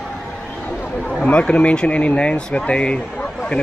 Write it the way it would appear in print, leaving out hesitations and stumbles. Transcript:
I'm not going to mention any names, but they going to